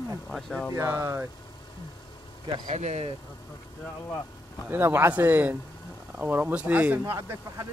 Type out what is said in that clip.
ما شاء الله. كحلة. يا الله. هنا أبو حسن أبو مسلم. ما عندك فحل.